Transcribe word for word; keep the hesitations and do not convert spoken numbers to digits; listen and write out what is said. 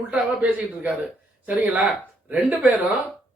உல்டாவா பேசிக்கிட்டு இருக்காரு. சரிங்களா? ரெண்டு பேரும்.